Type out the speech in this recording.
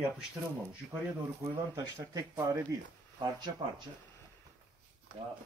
Yapıştırılmamış. Yukarıya doğru koyulan taşlar tek pare değil. Parça parça. Ya.